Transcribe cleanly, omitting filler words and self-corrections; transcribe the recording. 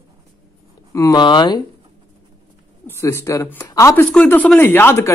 My sister. आप इसको एकदम समझ याद कर।